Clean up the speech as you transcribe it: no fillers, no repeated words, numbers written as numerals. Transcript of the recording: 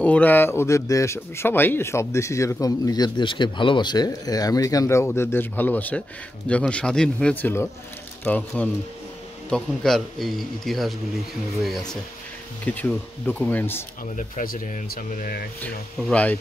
ওরা ওদের দেশ, সবাই সব দেশই যেরকম নিজের দেশকে ভালোবাসে, আমেরিকানরা ওদের দেশ ভালোবাসে। যখন স্বাধীন হয়েছিল তখনকার এই ইতিহাসগুলি এখানে রয়ে গেছে, কিছু documents. Some of the presidents, some of the, you know. Right.